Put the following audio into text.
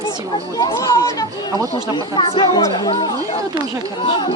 Красиво, вот, посмотрите. А вот можно потанцевать. Ну, это уже хорошо.